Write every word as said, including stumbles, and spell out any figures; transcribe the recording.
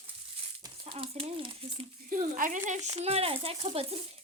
Sen A S M R mi yapıyorsun? Arkadaşlar, şunlarla mesela kapatıp.